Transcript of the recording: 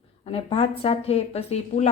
અને ભાત સાથે પછી પુલાવ.